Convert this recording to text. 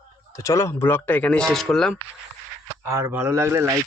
তো চলো ব্লগটা এখানেই শেষ করলাম। আর ভালো লাগলে লাইক।